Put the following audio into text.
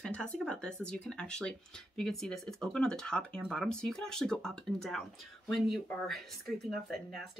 Fantastic about this is you can actually, if you can see this, it's open on the top and bottom, so you can actually go up and down when you are scraping off that nasty